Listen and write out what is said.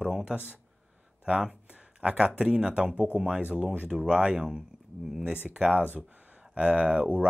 Prontas, tá? A Katrina está um pouco mais longe do Ryan, nesse caso. O